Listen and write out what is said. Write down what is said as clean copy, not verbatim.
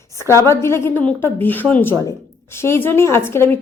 Scrubber দিলে কিন্তু মুখটা ভীষণ জ্বলে, সেই জন্যই আজকের আমি।